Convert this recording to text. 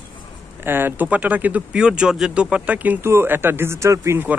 দোপাট্টাটা কিন্তু pure georgette dupatta, কিন্তু একটা ডিজিটাল প্রিন্ট করা।